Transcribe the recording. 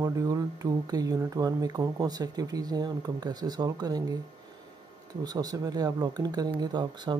Module 2 के unit 1 में कौन कौन सी एक्टिविटीज़ हैं, उनको हम कैसे सॉल्व करेंगे। तो सबसे पहले आप लॉगिन करेंगे तो आपके सामने।